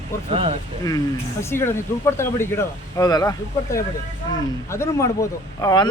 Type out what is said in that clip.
ಹಸಿ ಗಿಡ ನೀವು ದುಡ್ಡು ಕೊಟ್ಟು ತಗೋಬೇಡಿ ಗಿಡ. ಹೌದಲ್ಲ? ದುಡ್ಡು ಕೊಟ್ಟು ತಗೋಬೇಡಿ. ಅದನ್ನು ಮಾಡ್ಬೋದು.